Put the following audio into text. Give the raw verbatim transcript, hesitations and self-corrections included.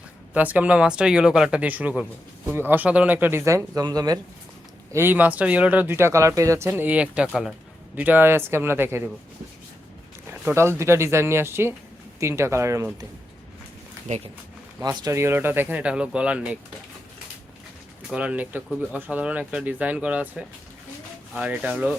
তো আজকে আমরা মাস্টার ইয়েলো কালারটা দিয়ে শুরু করব। খুবই অসাধারণ একটা ডিজাইন জমজমের। এই মাস্টার ইয়েলোটার দুইটা কালার পেয়ে যাচ্ছেন, এই একটা কালার, দুইটা আজকে আমরা দেখে দেবো। টোটাল দুইটা ডিজাইন নিয়ে আসছি তিনটা কালারের মধ্যে। দেখেন মাস্টার ইয়েলোটা দেখেন, এটা হলো গলার নেকটা, গলার নেকটা খুবই অসাধারণ একটা ডিজাইন করা আছে। আর এটা হলো